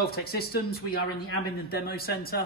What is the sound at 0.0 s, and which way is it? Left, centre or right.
Speech, left.